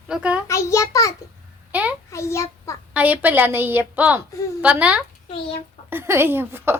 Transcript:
നോക്കാ. അയ്യപ്പ അത്. ഏ? അയ്യപ്പ. അയ്യപ്പല്ല, നെയ്യപ്പം പറഞ്ഞ. നെയ്യപ്പം. നെയ്യപ്പം.